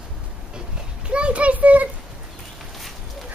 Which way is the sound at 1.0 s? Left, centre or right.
Right.